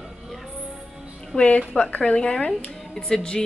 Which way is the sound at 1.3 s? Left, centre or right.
Left.